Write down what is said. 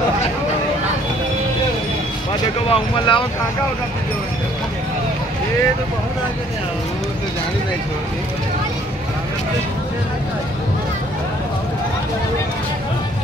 देखो वहाँ लाओ काका होगा ये तो बहुत आगे। तो जानी नहीं छोड़।